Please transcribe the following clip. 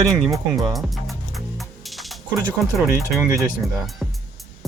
리모컨과 크루즈 컨트롤이 적용되어 있습니다.